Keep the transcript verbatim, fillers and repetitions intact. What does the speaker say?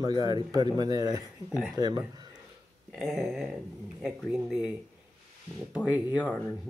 Magari per rimanere in tema. E, e quindi poi io.